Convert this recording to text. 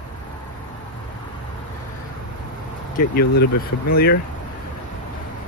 Get you a little bit familiar.